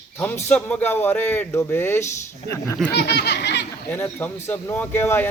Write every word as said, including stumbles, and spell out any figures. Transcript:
થમ્સઅપ મગાવો. અરે ડોબેશ, એને થમ્સઅપ ન કહેવાય.